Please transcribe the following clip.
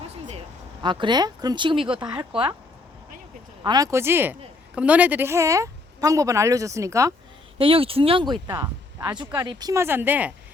하시면 돼요. 아, 그래? 그럼 지금 이거 다 할 거야? 아니요, 괜찮아요. 안 할 거지? 네. 그럼 너네들이 해. 방법은 알려줬으니까. 야, 여기 중요한 거 있다. 아주까리 피마자인데.